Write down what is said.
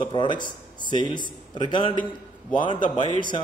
The products sales regarding what the buyers.